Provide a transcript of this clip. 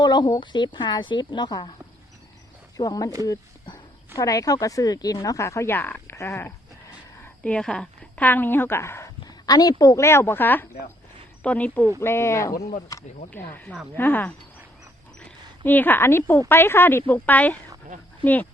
ละ 60 50 เนาะค่ะ ช่วงมันอืด เท่าใดเขาก็ซื้อกินเนาะค่ะ เขาอยากค่ะ เดียวค่ะ ทางนี้เขาก็ อันนี้ปลูกแล้วบ่คะ แล้ว ต้นนี้ปลูกแล้ว ฝนบ่ได้หดน้ำ นะคะ นี่ค่ะ อันนี้ปลูกไปค่ะ ดิปลูกไป นี่